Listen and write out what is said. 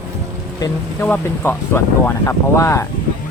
เป็นเรียกว่าเป็นเกาะส่วนตัวนะครับ เพราะว่า